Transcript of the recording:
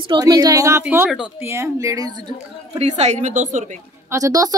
Stock मिल जाएगा आपको। T shirt होती है ladies free size में 200 रुपए की। अच्छा, 200।